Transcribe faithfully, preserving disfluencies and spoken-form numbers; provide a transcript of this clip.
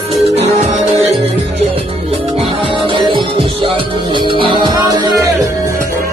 Ọlọ́run kò ṣàánú.